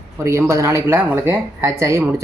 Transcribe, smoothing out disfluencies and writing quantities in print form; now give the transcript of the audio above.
ஒரு 80 நாளைக்குள்ளே உங்களுக்கு ஹேட்ச் ஆகி முடிச்சு.